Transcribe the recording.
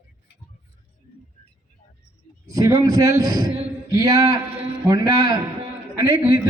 Shivam cells, Kia, Honda અનેકવિધ.